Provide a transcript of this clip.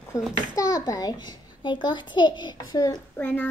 Called Starbow. I got it for when I